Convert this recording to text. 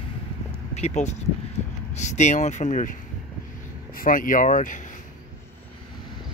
People stealing from your front yard.